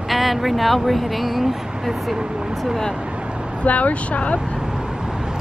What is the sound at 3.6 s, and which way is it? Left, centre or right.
Speech, left.